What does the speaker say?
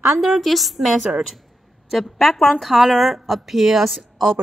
Under this method, the background color appears over.